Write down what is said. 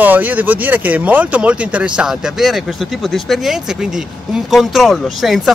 Io devo dire che è molto molto interessante avere questo tipo di esperienze, quindi un controllo senza